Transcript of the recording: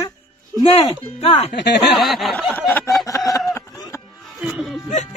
Ne, ka.